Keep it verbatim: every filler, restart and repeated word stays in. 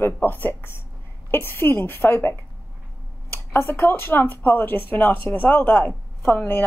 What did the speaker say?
Robotics. It's feeling phobic. As the cultural anthropologist Renato Rosaldo, funnily enough,